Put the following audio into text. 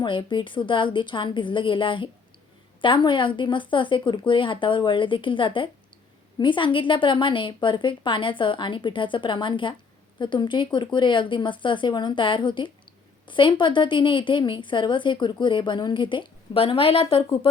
पीठसुद्धा अगदी छान भिजलं गेलं आहे, त्यामुळे अगदी मस्त असे कुरकुरे हातावर वळले देखील जात आहेत. मी सांगितल्याप्रमाणे परफेक्ट पाण्याचं आणि पिठाचं प्रमाण घ्या, तर तुमचेही कुरकुरे अगदी मस्त असे बनवून तयार होतील. सेम पद्धतीने इथे मी सर्वच हे कुरकुरे बनवून घेते. बनवायला तर खूपच.